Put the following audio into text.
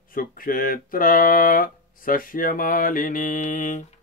सुक्षेत्रा सस्यमालिनी।